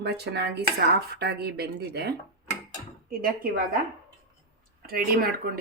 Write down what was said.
ತುಂಬ ಚೆನ್ನಾಗಿ ಸಾಫ್ಟಾಗಿ ಬೆಂದಿದೆ. ಇದಕ್ಕಿವಾಗ ರೆಡಿ.